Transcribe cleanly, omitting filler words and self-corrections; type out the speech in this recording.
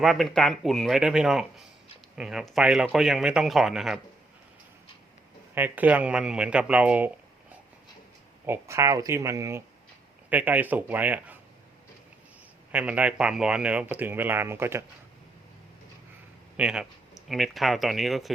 ว่าเป็นการอุ่นไว้ด้วยพี่น้อง นี่ครับ ไฟเราก็ยังไม่ต้องถอดนะครับ ให้เครื่องมันเหมือนกับเรา อบข้าวที่มัน ใกล้ๆสุกไว้อะ ให้มันได้ความร้อนเนี่ยพอถึงเวลามันก็จะ นี่ครับ เม็ดข้าวตอนนี้ก็คือ